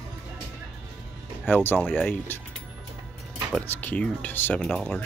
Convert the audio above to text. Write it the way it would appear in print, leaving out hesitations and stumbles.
Holds only 8, but it's cute. $7.